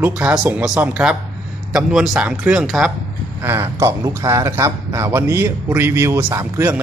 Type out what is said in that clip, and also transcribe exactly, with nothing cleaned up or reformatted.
ลูกค้าส่งมาซ่อมครับจำนวน สาม เครื่องครับอ่ากล่องลูกค้านะครับอ่าวันนี้รีวิว สาม เครื่อง